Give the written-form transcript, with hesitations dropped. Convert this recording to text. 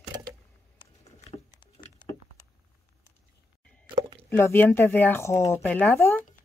Los dientes de ajo pelados.